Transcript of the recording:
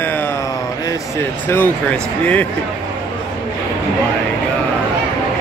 This shit too crispy. Oh my God.